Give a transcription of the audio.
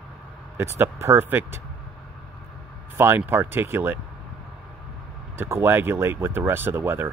It's the perfect fine particulate to coagulate with the rest of the weather.